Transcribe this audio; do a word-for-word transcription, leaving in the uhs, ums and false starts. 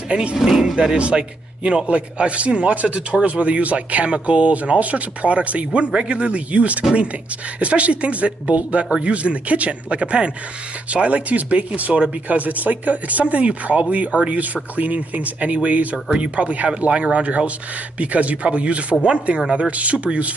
Anything that is like, you know, like I've seen lots of tutorials where they use like chemicals and all sorts of products that you wouldn't regularly use to clean things, especially things that that are used in the kitchen, like a pan. So I like to use baking soda because it's like a, it's something you probably already use for cleaning things anyways, or, or you probably have it lying around your house because you probably use it for one thing or another. It's super useful.